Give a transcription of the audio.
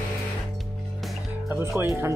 अब उसको ये ठंडा।